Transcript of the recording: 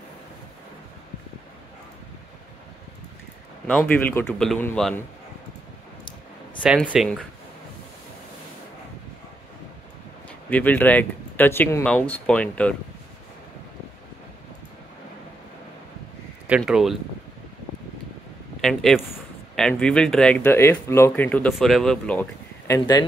Now we will go to balloon 1, sensing. We will drag touching mouse pointer, control, and if, and we will drag the if block into the forever block, and then